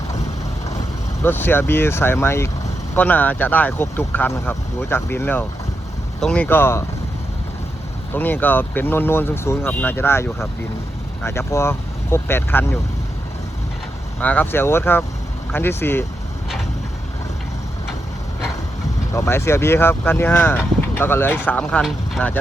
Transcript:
รถเสี่ยบีใส่มาอีกก็น่าจะได้ครบทุกคันครับดูจากดินแล้ว ตรงนี้ก็เป็นโนนๆสูงๆครับ น่าจะได้อยู่ครับ ดินน่าจะพอครบ8คันอยู่ มาครับเสี่ยโอ๊ตครับ คันที่4ต่อไปเสี่ยบีครับคันที่5แล้วก็เหลืออีก3คันน่าจะ